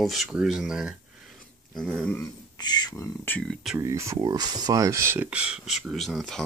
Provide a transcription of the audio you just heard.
Screws in there, and then 1, 2, 3, 4, 5, 6 screws in the top.